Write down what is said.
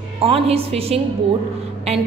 On his fishing boat and.